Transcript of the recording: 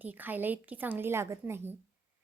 ती खायला इतकी चांगली लागत नाही.